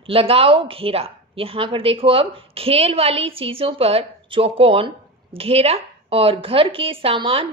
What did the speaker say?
लगाओ घेरा। यहाँ पर देखो अब खेल वाली चीजों पर चौकोन घेरा और घर के सामान।